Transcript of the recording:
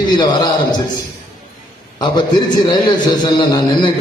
டிவியில வர ஆரம்பிச்சிருச்சு. அப்ப திருச்சி ரயில்வே ஸ்டேஷன்ல நான் நின்றுட்டு.